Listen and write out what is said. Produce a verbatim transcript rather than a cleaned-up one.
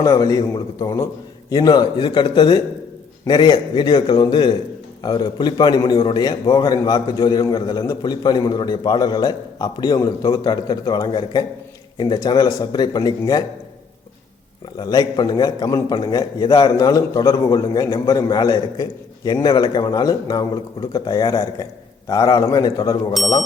வழி உங்களுக்கு தோணும். இன்னும் இதுக்கு அடுத்தது நிறைய வீடியோக்கள் வந்து அவர் புலிப்பாணி முனிவருடைய போகரின் வாக்கு ஜோதிடம்ங்கிறதுலேருந்து புலிப்பாணி முனிவருடைய பாடல்களை அப்படியே உங்களுக்கு தொகுத்து அடுத்தடுத்து வழங்க இருக்கேன். இந்த சேனலை சப்ஸ்கிரைப் பண்ணிக்கோங்க, நல்லா லைக் பண்ணுங்கள், கமெண்ட் பண்ணுங்கள். எதாக இருந்தாலும் தொடர்பு கொள்ளுங்கள். நம்பரும் மேலே இருக்குது. என்ன விளக்கம் வேணாலும் நான் உங்களுக்கு கொடுக்க தயாராக இருக்கேன். தாராளமாக என்னை தொடர்பு கொள்ளலாம்.